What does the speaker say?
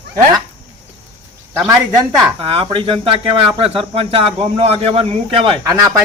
હે? તમારી જનતા. આ આપણી જનતા કહેવાય, આપણે સરપંચ, આ ગામનો આગેવાન હું કહેવાય. આના.